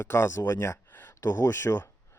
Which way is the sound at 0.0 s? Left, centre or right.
Left.